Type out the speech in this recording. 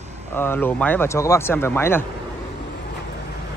Lổ máy và cho các bác xem về máy này.